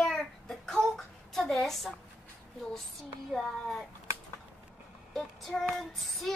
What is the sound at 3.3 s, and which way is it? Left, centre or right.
Speech, centre.